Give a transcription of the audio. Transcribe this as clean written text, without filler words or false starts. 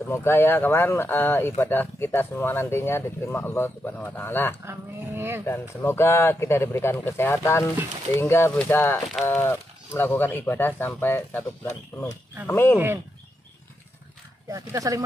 Semoga ya kawan, ibadah kita semua nantinya diterima Allah Subhanahu wa taala. Amin. Dan semoga kita diberikan kesehatan sehingga bisa melakukan ibadah sampai satu bulan penuh. Amin. Ya, kita saling.